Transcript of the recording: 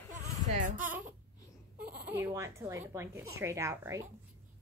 So you want to lay the blanket straight out, right?